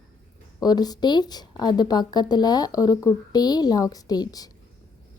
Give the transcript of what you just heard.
ஒரு ஸ்டிச், அது பக்கத்தில் ஒரு குட்டி லாக் ஸ்டிச்.